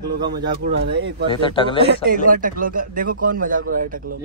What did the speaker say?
टकलों का मजाक उड़ा रहा है एक बार, ये तो टकले एक बार टकलों का देखो कौन मजाक उड़ा रहा है टकलों।